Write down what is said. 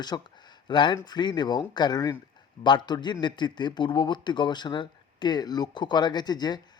গবেষক Ryan Flynn এবং Caroline বার্তোজ্জির নেতৃত্বে পূর্ববর্তী গবেষণাকে লক্ষ্য করা গেছে যে।